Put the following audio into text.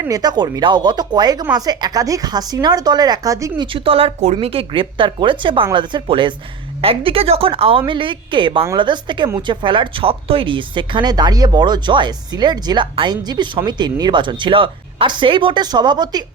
নেতাকর্মীরাও। গত কয়েক মাসে একাধিক হাসিনার দলের একাধিক নিচুতলার কর্মীকে গ্রেপ্তার করেছে বাংলাদেশের পুলিশ। একদিকে যখন আওয়ামী লীগকে বাংলাদেশ থেকে মুছে ফেলার ছক তৈরি, সেখানে দাঁড়িয়ে বড় জয় সিলেট জেলা আইনজীবী সমিতির নির্বাচন ছিল। আর সেই ভোটে সভাপতি